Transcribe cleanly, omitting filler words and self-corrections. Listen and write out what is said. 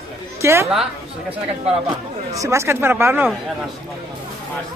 Και; Αλλά σε σένα κάτι παραπάνω. Σε εμάς κάτι παραπάνω. Έλα,